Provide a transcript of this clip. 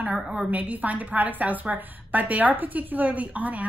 Or maybe you find the products elsewhere, but they are particularly on